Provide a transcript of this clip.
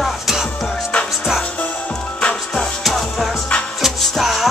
Pop rocks, don't stop. Don't stop, pop rocks, don't stop.